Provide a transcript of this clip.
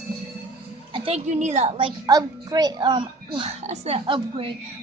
I think you need to like upgrade. I said upgrade.